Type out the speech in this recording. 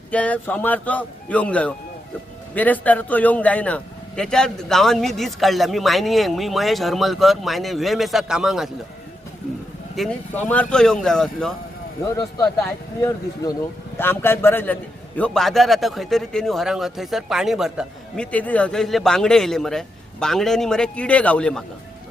ते सोमारचो येवंक जायो, बेरेस्तारचो येवंक जायना. तेच्या गांवान मी दीस काडला. मी मायनिंगेक, मी महेश हरमलकर मायने VMSाक कामाक आसलो. तेणी सोमारचो येवंक जायो आसलो. ह्यो रस्तो आतां आयज क्लियर दिसलो न्हू, तर आमकां बरें दिसलें. ह्यो बाजार आतां खंय तरी तेणी व्हरांक थंयसर पाणी भरता. मी तेजे थंयसले बांगडे येयले मरे, बांगड्यांनी मरे किडे गावले म्हाका.